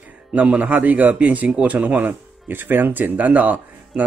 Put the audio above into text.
那么呢，它的一个变形过程的话呢，也是非常简单的啊。那。